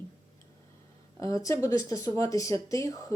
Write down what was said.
Це буде стосуватися тих,